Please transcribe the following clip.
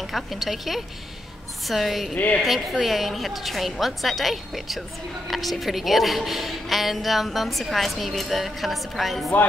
Cup in Tokyo. So thankfully I only had to train once that day, which was actually pretty good. And Mum surprised me with a kind of surprise.